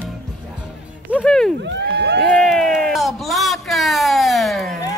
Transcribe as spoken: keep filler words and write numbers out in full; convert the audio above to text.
Woohoo! Yeah! Blocker.